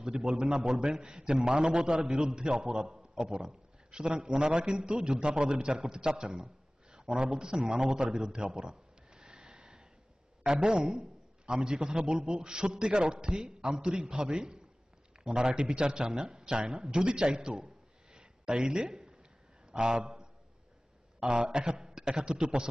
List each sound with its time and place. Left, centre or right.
0.0 s a man's voice: centre
6.4 s a sound: centre
10.4 s a man's voice: right
18.1 s a sound: right
19.7 s a man's voice: right
21.3 s a man's voice: right
21.5 s a man's voice: right